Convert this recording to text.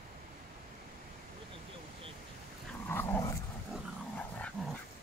We're gonna deal with safety.